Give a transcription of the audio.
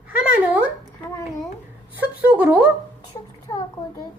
하마는 하마는 숲속으로 숲속으로.